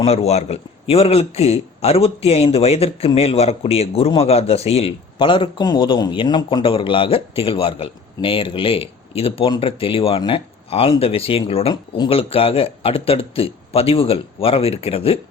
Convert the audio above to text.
உணர்வார்கள். இவர்களுக்கு 65 வயதிற்கு மேல் வரக்கூடிய குருமகா தசையில் பலருக்கும் உதவும் எண்ணம் கொண்டவர்களாக திகழ்வார்கள். நேயர்களே, இது போன்ற தெளிவான ஆழ்ந்த விஷயங்களுடன் உங்களுக்காக அடுத்தடுத்து பதிவுகள் வரவிருக்கிறது.